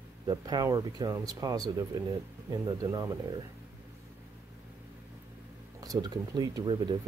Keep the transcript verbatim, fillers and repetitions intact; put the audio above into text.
The power becomes positive in it in the denominator. So the complete derivative